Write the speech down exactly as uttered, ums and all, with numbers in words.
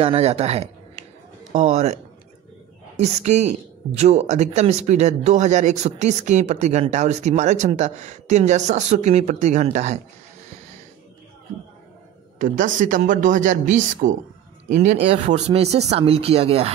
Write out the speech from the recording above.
जाना जाता है और इसकी जो अधिकतम स्पीड है दो हज़ार एक सौ तीस किमी प्रति घंटा और इसकी मारक क्षमता तीन हज़ार सात सौ किमी प्रति घंटा है। तो दस सितंबर दो हज़ार बीस को Indian air force में इसे शामिल किया गया है।